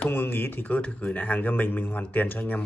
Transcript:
Không ưng ý thì cứ thử gửi lại hàng cho mình, mình hoàn tiền cho anh em.